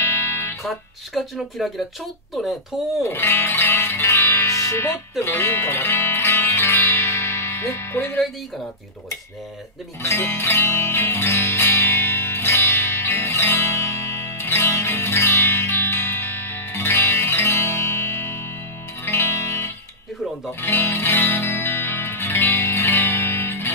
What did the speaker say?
カッチカチのキラキラ、ちょっとね、トーン絞ってもいいかな。ね、これぐらいでいいかなっていうところですね。で、ミックス。で、フロント。